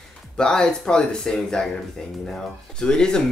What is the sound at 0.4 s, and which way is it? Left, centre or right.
Speech, centre.